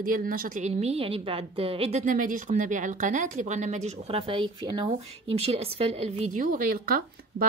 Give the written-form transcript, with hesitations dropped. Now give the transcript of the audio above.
ديال النشاط العلمي، يعني بعد عده نماذج قمنا بها على القناة. اللي بغى نماذج أخرى فيكفي انه يمشي لاسفل الفيديو وغيلقى.